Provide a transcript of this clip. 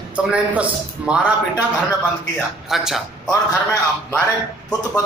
तुमने इनको मारा पीटा, घर में बंद किया। अच्छा। और घर में हमारे पुत्र।